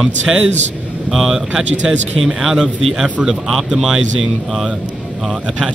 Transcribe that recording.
Tez, Apache Tez came out of the effort of optimizing Apache.